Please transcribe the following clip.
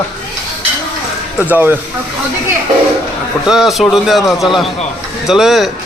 तर जाऊया. कुठं सोडून द्या ना, चला चला.